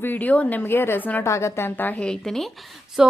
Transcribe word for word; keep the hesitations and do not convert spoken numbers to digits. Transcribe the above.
Video ನಿಮಗೆ resonate ಆಗತ್ತೆ ಅಂತ ಹೇಳ್ತೀನಿ. ಸೊ.